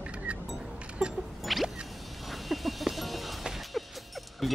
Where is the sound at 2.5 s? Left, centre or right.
Centre.